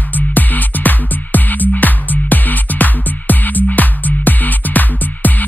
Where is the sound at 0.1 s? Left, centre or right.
Left.